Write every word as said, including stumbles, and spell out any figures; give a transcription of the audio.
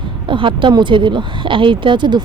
হাতটা মুছে দিল। এইটা হচ্ছে।